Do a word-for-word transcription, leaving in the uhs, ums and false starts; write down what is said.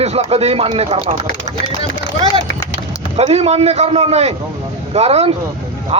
ला कधीही मान्य करणार नाही, कधीही मान्य करणार नाही, कारण.